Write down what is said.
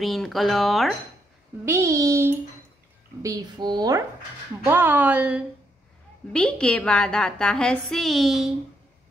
Green colour B, B for ball. B के बाद आता है सी।